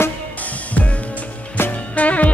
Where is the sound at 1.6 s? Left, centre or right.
Left.